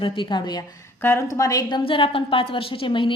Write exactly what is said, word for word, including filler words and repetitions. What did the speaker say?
प्रती काढूया, कारण तुम्हाला एकदम जर आपण पाच वर्षाचे महिने.